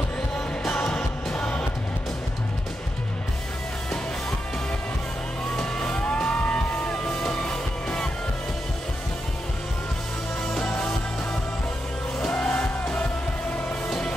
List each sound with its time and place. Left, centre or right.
0.7 s music: centre
5.6 s music: centre
10.5 s music: centre
12.4 s music: centre
13.8 s music: centre